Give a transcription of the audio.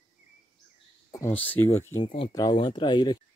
Consigo aqui encontrar alguma traíra.